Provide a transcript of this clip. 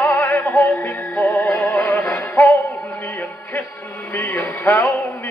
I'm hoping for. Hold me and kiss me and tell me.